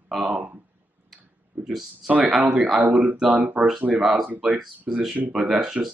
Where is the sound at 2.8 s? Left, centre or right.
Right.